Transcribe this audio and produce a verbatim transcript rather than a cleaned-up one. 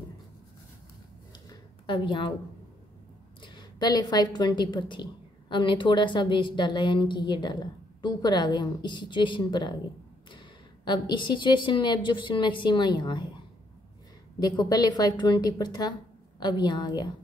अब यहाँ आओ, पहले फाइव ट्वेंटी पर थी, हमने थोड़ा सा बेस डाला, यानी कि ये डाला, टू पर आ गए हम, इस सिचुएशन पर आ गए। अब इस सिचुएशन में एब्जॉर्प्शन मैक्सिमा यहाँ है, देखो पहले फाइव ट्वेंटी पर था, अब यहाँ आ गया।